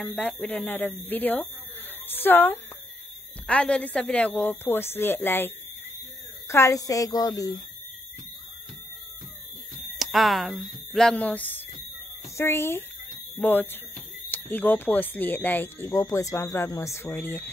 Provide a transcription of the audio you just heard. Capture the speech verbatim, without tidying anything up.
I'm back with another video. So although this video go post late, like Carly say go be um Vlogmas three, but he go post late, like he go post one Vlogmas four day.